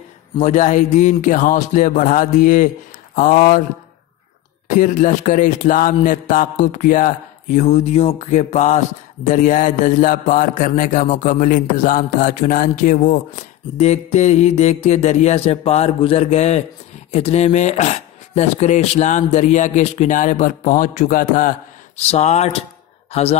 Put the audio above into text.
मुजाहिदीन के हौसले बढ़ा दिए और फिर लश्कर इस्लाम ने ताक़ुब किया। यहूदियों के पास दरियाए दजला पार करने का मुकम्मल इंतज़ाम था, चुनांचे वो देखते ही देखते दरिया से पार गुज़र गए। इतने में लश्कर इस्लाम दरिया के इस किनारे पर पहुंच चुका था। 60,000।